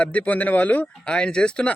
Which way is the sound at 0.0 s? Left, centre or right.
Left.